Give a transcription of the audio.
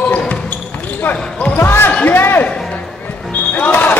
Tak jest!